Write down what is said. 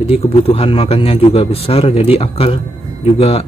Jadi kebutuhan makannya juga besar, jadi akar juga